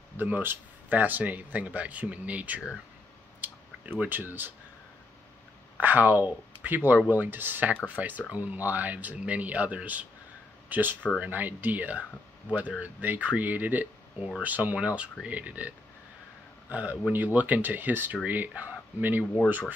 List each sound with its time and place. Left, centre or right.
0.2 s speech: right
3.3 s a sound: right
4.0 s speech: right
5.8 s speech: right
16.7 s speech: right